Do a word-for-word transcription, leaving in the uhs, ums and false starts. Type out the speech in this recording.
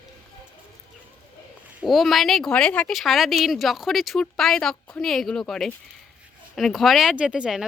ও মানে ঘরে থাকে সারাদিন, যখনই ছুট পায় তখনই এগুলো করে, মানে ঘরে আর যেতে চায় না।